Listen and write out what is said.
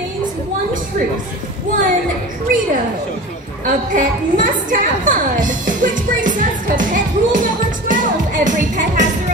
One truth, one credo. A pet must have fun, which brings us to pet rule number 12. Every pet has their